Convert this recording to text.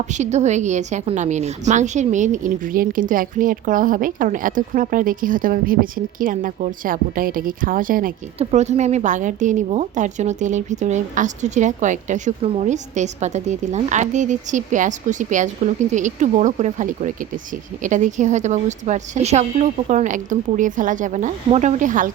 সিদ্ধ হয়ে গিয়েছে, এখন নামিয়ে নিচ্ছি। মাংসের মেন ইনগ্রিডিয়েন্ট কিন্তু এখনই অ্যাড করা হবে, কারণ এতক্ষণ আপনারা দেখে হয়তো বা ভেবেছেন কি রান্না করছে আপুটা, এটা কি খাওয়া যায় নাকি। তো প্রথমে আমি বাগার দিয়ে নিব, তার জন্য তেলের ভিতরে আস্ত জিরা, কয়েকটা শুকনো মরিচ, তেজপাতা দিয়ে দিলাম। আর দিয়ে দিচ্ছি পেঁয়াজ কুচি। পেঁয়াজগুলো কিন্তু একটু বড় করে ফালি করে কেটেছি, এটা দেখে হয়তো বা বুঝতে পারছেন। সবগুলো উপকরণ একদম পুড়িয়ে ফেলা যাবে না, মোটামুটি হালকা।